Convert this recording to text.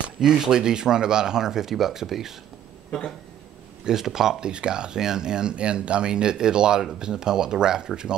Usually these run about 150 bucks a piece. Okay. Is to pop these guys in, and I mean, a lot of it depends upon what the rafters are going